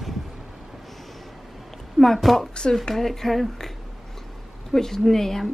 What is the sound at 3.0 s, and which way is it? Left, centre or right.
Speech, centre.